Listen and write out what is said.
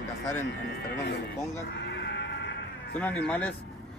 Adelgazar en los terrenos donde lo pongas. Son animales.